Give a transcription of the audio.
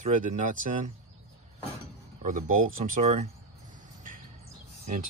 Thread the nuts in, or the bolts, I'm sorry, into